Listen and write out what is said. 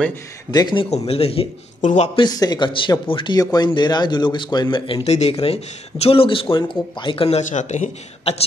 में देखने को मिल रही है और वापस से एक अच्छी अपॉर्चुनिटी ये कॉइन दे रहा है। जो लोग इस कॉइन में एंट्री देख रहे हैं, जो लोग इस कॉइन को बाय करना चाहते हैं, अच्छे।